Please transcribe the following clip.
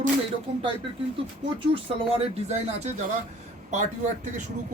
এইরকম টাইপের কিন্তু প্রচুর সালোয়ারের ডিজাইন আছে, যারা পার্টি ওয়্যার থেকে শুরু।